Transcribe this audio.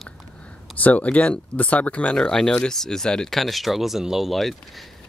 So again, the CyberCommander, I notice, is that it kind of struggles in low light.